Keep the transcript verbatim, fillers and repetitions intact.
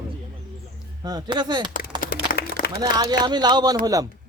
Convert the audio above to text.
হ্যাঁ, ঠিক আছে, মানে আগে আমি লাভবান হলাম।